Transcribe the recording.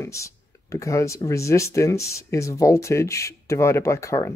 Because resistance is voltage divided by current.